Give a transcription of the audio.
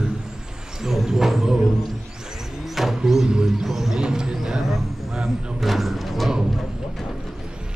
Still 12-0. Jeff Cooley with 12-8, did that on lap number 12.